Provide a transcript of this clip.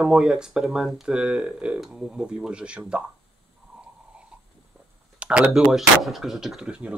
Moje eksperymenty mówiły, że się da. Ale było jeszcze troszeczkę rzeczy, których nie